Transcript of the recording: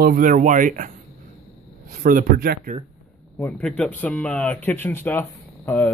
Over there white for the projector. Went and picked up some kitchen stuff.